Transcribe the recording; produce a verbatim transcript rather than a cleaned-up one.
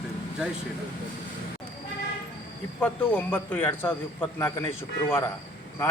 ಜೈ ಶ್ರೀರಾಮ್. ಇಪ್ಪತ್ತು ಒಂಬತ್ತು ಎರಡು ಸಾವಿರದ ಇಪ್ಪತ್ತ್ನಾಲ್ಕನೇ ಶುಕ್ರವಾರ.